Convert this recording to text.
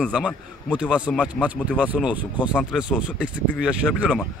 Zaman motivasyon, maç motivasyonu olsun, konsantresi olsun, eksiklik yaşayabilir ama.